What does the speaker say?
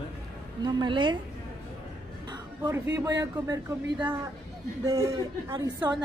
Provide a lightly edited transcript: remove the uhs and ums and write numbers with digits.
No me lee. Por fin voy a comer comida de Arizona.